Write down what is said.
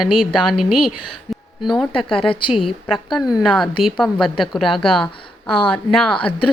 దానిని నోట కరచి ప్రక్కనున్న దీపం వద్దకు రాగా, నా అదృష్టం.